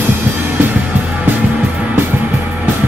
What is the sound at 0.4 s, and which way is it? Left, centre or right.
Music, right.